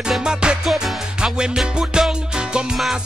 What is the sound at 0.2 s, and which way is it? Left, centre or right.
Music, right.